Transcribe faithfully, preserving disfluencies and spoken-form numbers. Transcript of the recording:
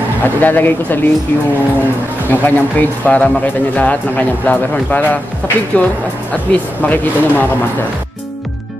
At ilalagay ko sa link yung, yung kanyang page para makita nyo lahat ng kanyang flower horn. Para sa picture, at, at least makikita nyo mga kamaster.